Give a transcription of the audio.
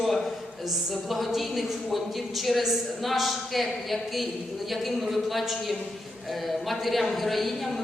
З благодійних фондів через наш КЕК, яким ми виплачуємо матерям-героїням, ми